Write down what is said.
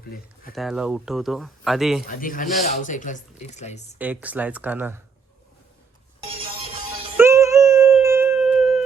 आता याला उठवतो आधी. आधी खाणार आहोत एक स्लाइस. एक स्लाइस खाणार.